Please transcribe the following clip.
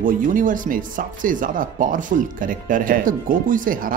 वो यूनिवर्स में सबसे ज्यादा पावरफुल कैरेक्टर है। जब तक गोकू इसे हरा